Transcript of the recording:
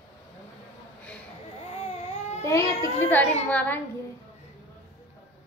ᱛᱮᱦᱮᱧᱟᱜ ᱴᱤᱠᱞᱤ ᱫᱚ ᱟᱹᱰᱤ ᱢᱟᱨᱟᱝ ᱜᱮᱭᱟ᱾